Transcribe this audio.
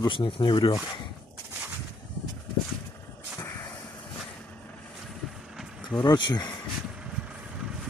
Градусник не врет. Короче,